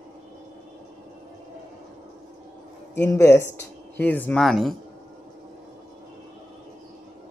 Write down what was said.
Invest his money.